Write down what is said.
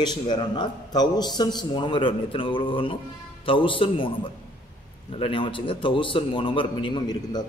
வேறன்னா thousands monomer வரணும். எத்தனை எவ்வளோ வரணும்? 1000 மோனோமர். நல்லா ஞாபகம் வச்சுங்க, 1000 மோனோமர் மினிமம் இருக்குந்தா.